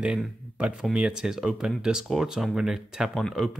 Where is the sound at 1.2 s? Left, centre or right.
Centre.